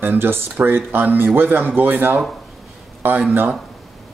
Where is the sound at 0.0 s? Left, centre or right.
Right.